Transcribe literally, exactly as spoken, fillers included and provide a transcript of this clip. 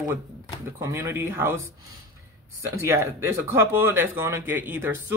With the community house. So, yeah, there's a couple that's gonna get either sued.